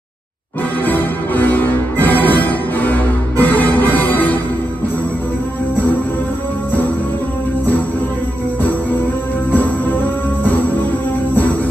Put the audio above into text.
(no speech)